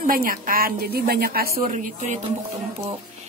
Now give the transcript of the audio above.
Banyakan, jadi banyak kasur gitu ditumpuk-tumpuk.